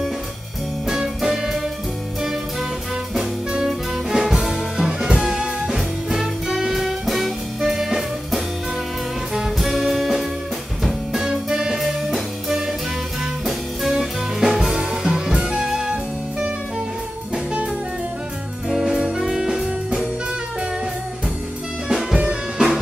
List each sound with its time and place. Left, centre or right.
0.8 s music: centre
3.5 s music: centre
18.7 s music: centre
21.8 s music: centre